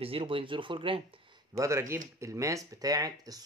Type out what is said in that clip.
ب 0.04 جرام. يبقى أقدر أجيب ال mass بتاعه.